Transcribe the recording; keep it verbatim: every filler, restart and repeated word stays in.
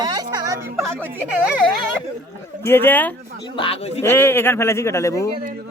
কি হয়েছে? এই এখান ফেলেছি কেটা লেবু।